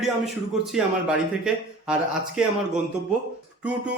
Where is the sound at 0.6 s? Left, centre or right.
Centre.